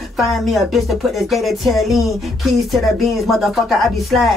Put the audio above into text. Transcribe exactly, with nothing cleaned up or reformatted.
Find me a bitch to put this gator tail in. Keys to the beans, motherfucker, I be sliding.